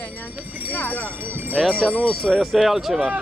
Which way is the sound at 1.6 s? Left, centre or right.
Centre.